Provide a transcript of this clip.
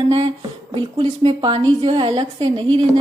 करना है, बिल्कुल इसमें पानी जो है अलग से नहीं रहना।